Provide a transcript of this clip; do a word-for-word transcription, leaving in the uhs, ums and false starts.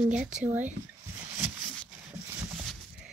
Get to it.